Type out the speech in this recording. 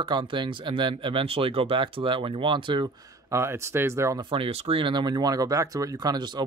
On things and then eventually go back to that when you want to. It stays there on the front of your screen, and then when you want to go back to it, you kind of just open.